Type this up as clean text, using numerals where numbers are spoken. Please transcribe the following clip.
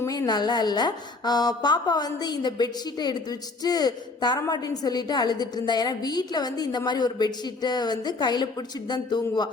நல்லா இல்லை. பாப்பா வந்து இந்த பெட்ஷீட்டை எடுத்து வச்சுட்டு தரமாட்டேன்னு சொல்லிட்டு அழுதுட்டு இருந்தா. ஏன்னா வீட்டில் வந்து இந்த மாதிரி ஒரு பெட்ஷீட்டை வந்து கையில் பிடிச்சிட்டு தான் தூங்குவா.